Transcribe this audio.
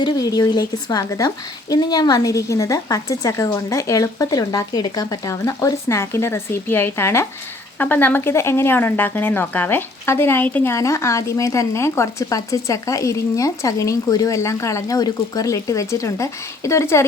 ഒരു വീഡിയോയിലേക്ക് സ്വാഗതം. ഇന്ന് ഞാൻ വന്നിരിക്കുന്നത് പച്ചച്ചക്ക കൊണ്ട് എളുപ്പത്തിൽ ഉണ്ടാക്കിയെടുക്കാൻ പറ്റാവുന്ന ഒരു സ്നാക്കിന്റെ റെസിപ്പി ആയിട്ടാണ്. അപ്പം നമുക്കിത് എങ്ങനെയാണ് ഉണ്ടാക്കണേന്ന് നോക്കാവേ. അതിനായിട്ട് ഞാൻ ആദ്യമേ തന്നെ കുറച്ച് പച്ചച്ചക്ക ഇരിഞ്ഞ് ചകിണിയും കുരുവും എല്ലാം കളഞ്ഞ് ഒരു കുക്കറിലിട്ട് വെച്ചിട്ടുണ്ട്. ഇതൊരു ചെറിയ